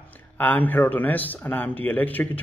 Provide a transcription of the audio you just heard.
I'm Gerardo Nest and I'm the electric guitar.